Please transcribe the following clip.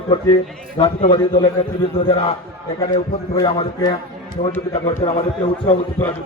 করছি। জাতীয়তাবাদী দলের নেতৃবৃন্দ যারা এখানে উপস্থিত হয়ে আমাদেরকে সহযোগিতা করছেন, আমাদেরকে উৎসাহ উদ্দীপনা।